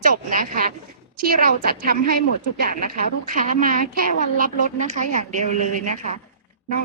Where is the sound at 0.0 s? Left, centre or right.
Right.